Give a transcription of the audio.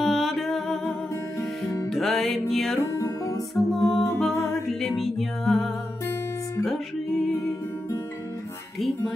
Дай мне руку, слово для меня скажи. Ты.